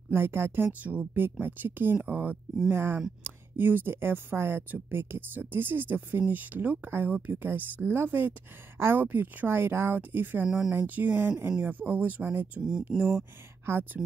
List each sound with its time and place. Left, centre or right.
0.1 s speech: right
2.7 s speech: right
12.9 s speech: centre
13.7 s speech: right